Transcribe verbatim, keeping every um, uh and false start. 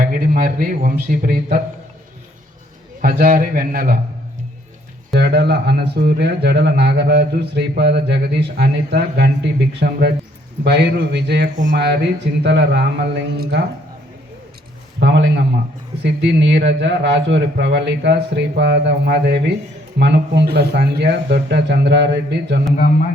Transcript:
పగిడిమర్రి వంశీప్రీత, హజారి వెన్నెల, జడల అనసూర్య, జడల నాగరాజు, శ్రీపాద జగదీష్, అనిత, గంటి భిక్షంరెడ్డి, బైరు విజయకుమారి, చింతల రామలింగ రామలింగమ్మ, సిద్ధి నీరజ, రాచూరి ప్రవళిక, శ్రీపాద ఉమాదేవి, మనుకుంట్ల సంధ్య, దొడ్డ చంద్రారెడ్డి, జొన్నగమ్మ.